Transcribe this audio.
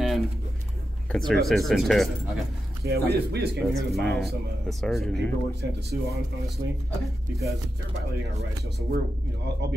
And Concerned citizen too. Okay. Yeah, we just came That's here to file some Matt, the sergeant, paperwork sent to sue on, honestly. Okay. Because they're violating our rights, you know, so we're, you know, I'll be.